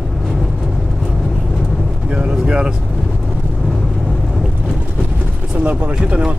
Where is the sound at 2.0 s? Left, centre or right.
Centre.